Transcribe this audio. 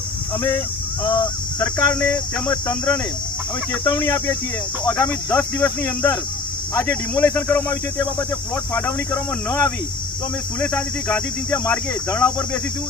અમે સરકારને તેમજ તંત્રને અમે ચેતવણી આપીએ છીએ, તો આગામી 10 દિવસની અંદર આ જે ડિમોલેશન કરવામાં આવ્યું છે તે બાબતે પ્લોટ ફાળવણી કરવામાં ન આવી તો અમે સુલે શાંતિથી ગાંધી ચિંધ્યા માર્ગે ધરણા ઉપર બેસીશું.